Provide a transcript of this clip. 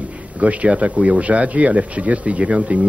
Goście atakują rzadziej, ale w 39.